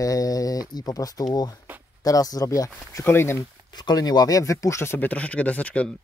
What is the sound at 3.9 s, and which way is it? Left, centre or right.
Speech, left.